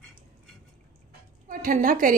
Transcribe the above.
और ठंडा करें।